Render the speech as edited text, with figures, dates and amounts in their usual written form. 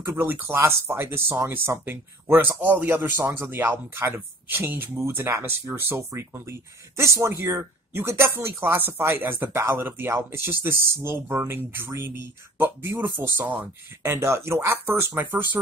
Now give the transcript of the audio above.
Could really classify this song as something, whereas all the other songs on the album kind of change moods and atmosphere so frequently. This one here, you could definitely classify it as the ballad of the album. It's just this slow-burning, dreamy, but beautiful song. And, you know, at first, when I first heard